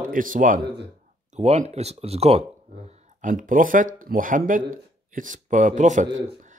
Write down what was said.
It's one. One is God. And Prophet Muhammad, it's prophet.